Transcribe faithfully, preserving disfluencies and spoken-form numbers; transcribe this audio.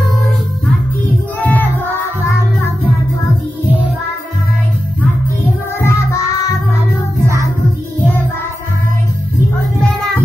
হাতি ঘোড়া বাঘ ভালুক জাদু দিয়ে বানায়, হাতি ঘোড়া বাঘ ভালুক জাদু দিয়ে বানায়। উঠবে না।